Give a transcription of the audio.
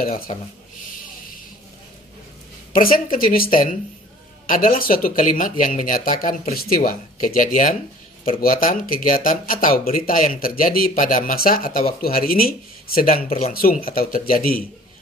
Adalah sama. Present continuous tense adalah suatu kalimat yang menyatakan peristiwa, kejadian, perbuatan, kegiatan, atau berita yang terjadi pada masa atau waktu hari ini sedang berlangsung atau terjadi.